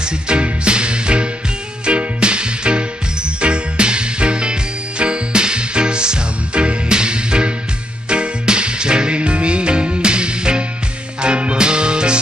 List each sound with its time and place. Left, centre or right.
0.0 s music: right